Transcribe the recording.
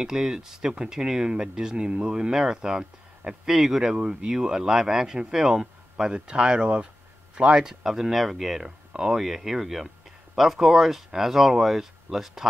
Still continuing my Disney movie marathon, I figured I would review a live-action film by the title of Flight of the Navigator. Oh yeah, here we go. But of course, as always, let's